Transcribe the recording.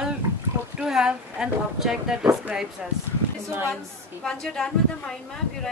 Hope to have an object that describes us. So once you're done with the mind map, you